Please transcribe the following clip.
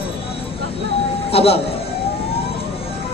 આભાર.